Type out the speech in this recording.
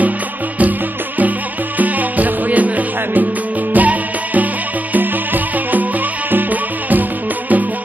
يا خويا الحامي.